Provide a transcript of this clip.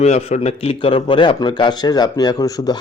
অপশনটা ক্লিক করার পরে আপনার কাজ শেষ। আপনি এখন শুধু